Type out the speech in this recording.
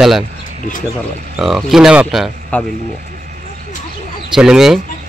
চালান? রিক্সা চালাই। ও, কি নাম আপনার? হাবিল মিয়া। ছেলে মেয়ে?